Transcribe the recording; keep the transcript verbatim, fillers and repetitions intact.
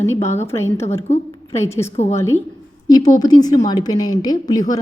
అన్ని బాగా ఫ్రై అయ్యేంత వరకు ఫ్రై చేసుకోవాలి. ఈ పోపు దినుసులు మాడిపోయినాయంటే పులిహోర.